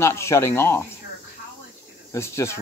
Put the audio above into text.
Not shutting off. It's just